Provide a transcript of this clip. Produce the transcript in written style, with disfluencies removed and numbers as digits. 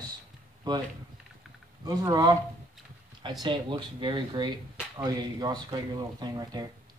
But overall, I'd say it looks very great. Oh yeah, you also got your little thing right there.